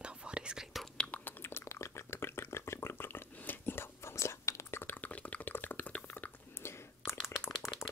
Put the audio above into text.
Não for inscrito. Então, vamos lá.